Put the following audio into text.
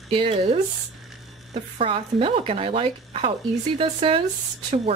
is the froth milk, and I like how easy this is to work.